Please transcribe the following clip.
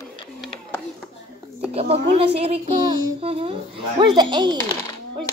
Tika bagul na si Erica. Where's the A? Where's